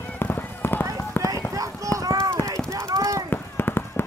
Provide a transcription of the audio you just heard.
Stay Temple! Stay Temple!